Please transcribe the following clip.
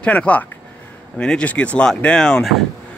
10 o'clock. I mean, it just gets locked down.